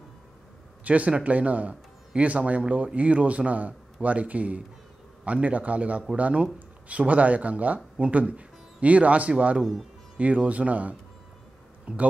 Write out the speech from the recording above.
చేసినట్లయినా ఈ సమయంలో ఈ రోజున వారికి అన్ని రకాలుగా కూడాను శుభదాయకంగా ఉంటుంది. ఈ రాశి వారు ఈ రోజున.